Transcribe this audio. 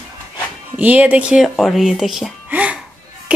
ये देखिए और ये देखिए।